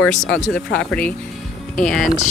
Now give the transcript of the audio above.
Horse onto the property, and